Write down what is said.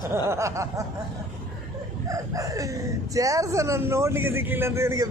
Chairs ನಾನು ನೋಡ್ಲಿಕ್ಕೆ ಸಿಕ್ಲಿಲ್ಲ ಅಂತ ಇವನಿಗೆ.